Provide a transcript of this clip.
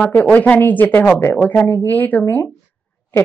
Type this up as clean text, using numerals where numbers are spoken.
তোমাকে ওইখানেই যেতে হবে, ওইখানে গিয়েই তুমি।